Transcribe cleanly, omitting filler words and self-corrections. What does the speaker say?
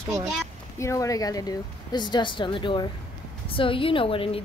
Door. You know what I gotta do. There's dust on the door. So you know what I need.